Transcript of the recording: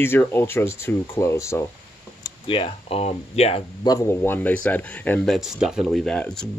Easier ultras to close. So yeah, level 1 they said, and that's definitely that. It's